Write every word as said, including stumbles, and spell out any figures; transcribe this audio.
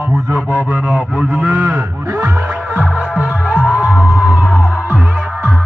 খুঁজে পাবে না, বুঝলি?